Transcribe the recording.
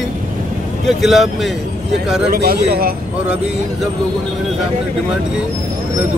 के खिलाफ में ये कारण नहीं है। और अभी इन सब लोगों ने मेरे सामने डिमांड की, मैं।